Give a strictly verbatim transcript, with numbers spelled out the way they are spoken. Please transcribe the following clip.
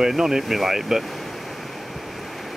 None hit me like, but.